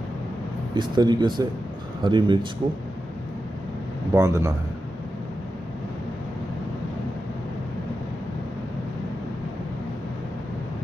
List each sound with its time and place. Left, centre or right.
0.7 s speech: centre
4.1 s a man's voice: centre